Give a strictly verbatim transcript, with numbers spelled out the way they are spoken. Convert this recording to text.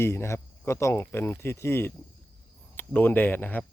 นะครับ ก็ต้องเป็นที่ที่ โดนแดดนะครับ